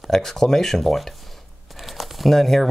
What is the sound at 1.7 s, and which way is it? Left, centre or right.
Crumpling, centre.